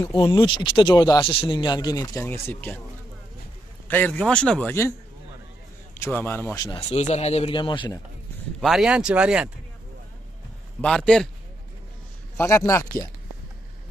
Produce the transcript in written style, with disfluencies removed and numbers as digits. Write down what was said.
13 ikkita joyda ashi shilinganiga netganiga sepgan. Qayerdagi mashina bu, aka? Chuvamani mashinasi. O'zlari haydab yurgan mashina. Variantchi, variant. Barter. Faqat naqdga.